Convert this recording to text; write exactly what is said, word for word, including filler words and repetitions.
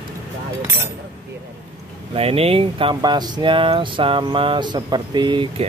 Nah, ini kampasnya sama seperti G.